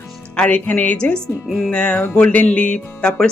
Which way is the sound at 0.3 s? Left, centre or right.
Left.